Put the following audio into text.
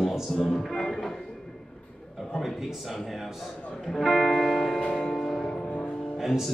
Lots of them. I'll probably pick Sunhouse. And this